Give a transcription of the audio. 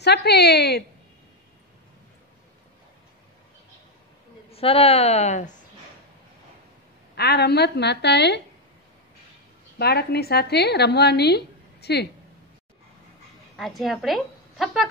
સફેદ. સરસ. આ રમત માતાએ બાળકની સાથે રમવાની છે. આજે આપણે થપ્પા.